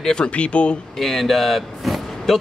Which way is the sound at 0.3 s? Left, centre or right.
Left.